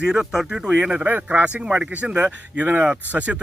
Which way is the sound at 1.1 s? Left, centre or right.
Right.